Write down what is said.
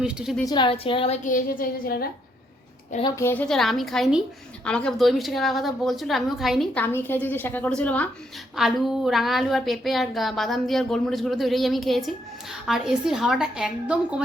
মিষ্টি দিয়েছিল। আর ছেলেরা সবাই খেয়ে এসেছে, এই যে ছেলেরা এরা সব খেয়ে এসেছে, আর আমি খাইনি। আমাকে দই মিষ্টি খাওয়ার কথা বলছিল, আমিও খাইনি। তা আমি খেয়েছি যে শেখা করেছিল মা, আলু, রাঙা আলু আর পেঁপে আর বাদাম দিয়ে আর গোলমরিচ গুঁড়ো দিয়ে, ওইটাই আমি খেয়েছি। আর এসির হাওয়াটা একদম কমে।